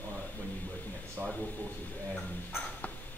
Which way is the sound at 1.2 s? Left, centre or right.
Centre.